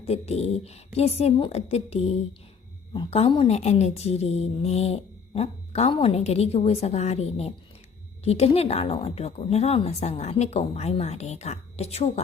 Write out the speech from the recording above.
အသစ်တွေပြင်ဆင်မှုအသစ်တွေကောင်းမွန်တဲ့ energy တွေနဲ့နော်ကောင်းမွန်တဲ့ကတိကဝတ်စကားတွေနဲ့ဒီတစ်နှစ်တာလုံးအတွက်ကို2025နှစ်ကုန်ပိုင်းမှာတည်းကတချို့က။